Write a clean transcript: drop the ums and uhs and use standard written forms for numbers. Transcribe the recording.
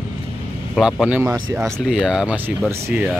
Plafonnya masih asli ya, masih bersih ya.